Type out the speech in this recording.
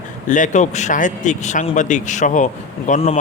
লেখক, সাহিত্যিক, সাংবাদিক সহ গণ্যমান্য।